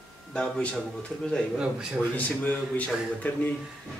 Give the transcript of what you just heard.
दा बैसागु बोथोरबो जाहैबाय, बयनिसिमबो बैसागु बोथोरनि।